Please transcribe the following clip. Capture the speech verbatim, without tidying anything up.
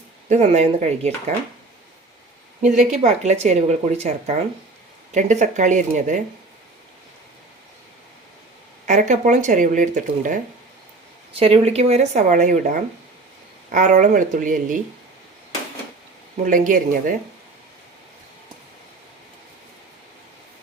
ഇത് നന്നായി ഒന്ന് കഴുകിയെടുക്കാം. ഇനി ഇതിലേക്ക് ബാക്കിയുള്ള ചേരുവകൾ കൂടി ചേർക്കാം. രണ്ട് തക്കാളി അരിഞ്ഞത്, അരക്കപ്പോളം ചെറിയുള്ളി എടുത്തിട്ടുണ്ട്. ചെറിയുള്ളിക്ക് പകരം സവാളയും ഇടാം. ആറോളം വെളുത്തുള്ളി അല്ലി, മുള്ളങ്കി അരിഞ്ഞത്.